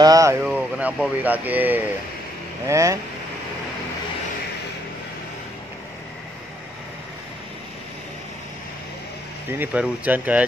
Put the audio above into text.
Ayo, kenapa wi kaki? Ini baru hujan guys.